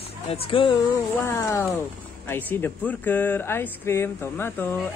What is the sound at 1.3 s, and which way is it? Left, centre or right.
Speech, centre.